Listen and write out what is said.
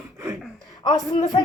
Aslında sen